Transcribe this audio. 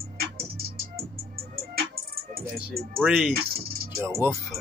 Let that shit breathe. Yo, what?